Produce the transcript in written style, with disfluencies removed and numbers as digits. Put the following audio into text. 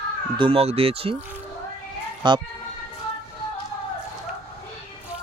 দু মগ দিয়েছি, হাফ।